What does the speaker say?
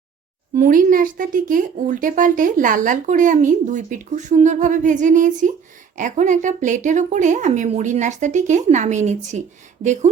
মুড়ির নাস্তাটিকে উল্টে পাল্টে লাল লাল করে আমি দুই পিঠ খুব সুন্দরভাবে ভেজে নিয়েছি। এখন একটা প্লেটের ওপরে আমি মুড়ির নাস্তাটিকে নামিয়ে নিচ্ছি। দেখুন।